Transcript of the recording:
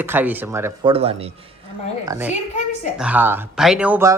ખાવી છે મારે ફોડવાની. અને શીર ખાવી છે? હા, ભાઈને હું ભાવે.